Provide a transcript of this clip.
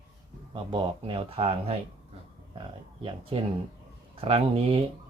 มาบอกแนวทางให้ อย่างเช่นครั้งนี้